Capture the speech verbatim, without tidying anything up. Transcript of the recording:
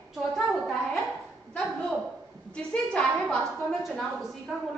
चौथा होता है जब लोग जिसे चाहे वास्तव में चुनाव उसी का होना।